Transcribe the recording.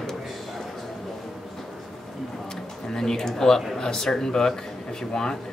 And then you can pull up a certain book if you want.